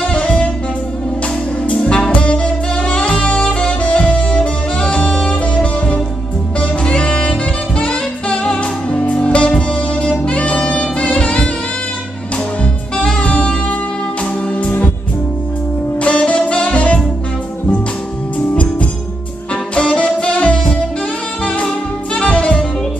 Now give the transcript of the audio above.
(no speech)